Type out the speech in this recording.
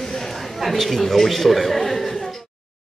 チキンが美味しそうだよ。